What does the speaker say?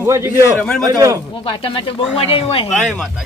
બીજે રમણમાં જવાનું. હું પાછામાં તો બહુ મજા આવી હોય. જય માતા.